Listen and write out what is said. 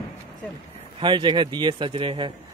हर जगह दिए सज रहे हैं।